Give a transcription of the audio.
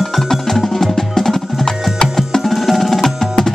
(no speech)